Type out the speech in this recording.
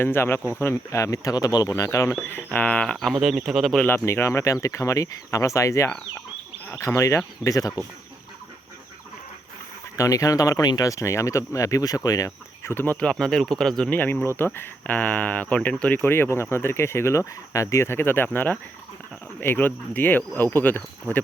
যে আমরা কখনো মিথ্যা কথা বলবো না, কারণ আমাদের মিথ্যা কথা বলে লাভ নেই, কারণ আমরা প্রান্তিক খামারি, আমরা চাই যে খামারিরা বেঁচে থাকুক। কারণ এখানে তো আমার কোনো ইন্টারেস্ট নেই, আমি তো ব্যবসা করি না, শুধুমাত্র আপনাদের উপকারের জন্যই আমি মূলত কন্টেন্ট তৈরি করি এবং আপনাদেরকে সেগুলো দিয়ে থাকি, যাতে আপনারা এগুলো দিয়ে উপকৃত হতে।